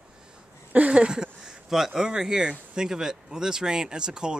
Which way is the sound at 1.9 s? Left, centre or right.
Centre.